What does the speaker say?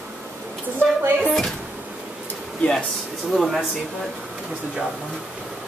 Is this your place? Yes, it's a little messy, but here's the job done.